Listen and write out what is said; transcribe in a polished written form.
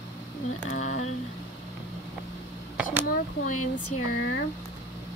I'm gonna add two more coins here.